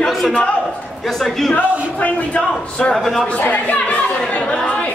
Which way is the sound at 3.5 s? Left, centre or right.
Left.